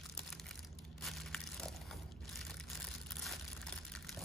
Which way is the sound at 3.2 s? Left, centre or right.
Centre.